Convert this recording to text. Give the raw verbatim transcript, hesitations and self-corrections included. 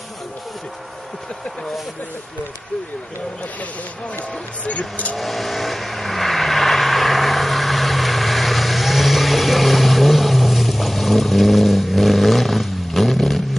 Ja, det är.